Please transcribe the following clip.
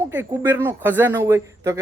કે કુબેરનો ખજાનો હોય તો કે.